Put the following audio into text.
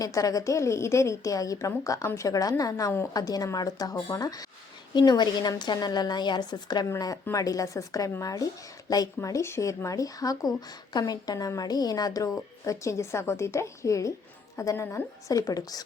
ತರಗತಿಯಲ್ಲಿ ಇದೇ ರೀತಿಯಾಗಿ ಪ್ರಮುಖ ಅಂಶಗಳನ್ನು ನಾವು ಅಧ್ಯಯನ ಮಾಡುತ್ತಾ ಹೋಗೋಣ. ಇನ್ನುವರೆಗೆ ನಮ್ಮ ಚಾನಲನ್ನು ಯಾರು ಸಬ್ಸ್ಕ್ರೈಬ್ ಮಾಡಿಲ್ಲ, ಸಬ್ಸ್ಕ್ರೈಬ್ ಮಾಡಿ, ಲೈಕ್ ಮಾಡಿ, ಶೇರ್ ಮಾಡಿ ಹಾಗೂ ಕಮೆಂಟನ್ನು ಮಾಡಿ. ಏನಾದರೂ ಚೇಂಜಸ್ ಆಗೋದಿದ್ದರೆ ಹೇಳಿ, ಅದನ್ನು ನಾನು ಸರಿಪಡಿಸ್.